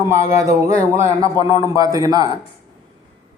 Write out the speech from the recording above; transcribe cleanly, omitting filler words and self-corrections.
ஆகாதவங்க இவங்களாம் என்ன பண்ணணும்னு பார்த்தீங்கன்னா.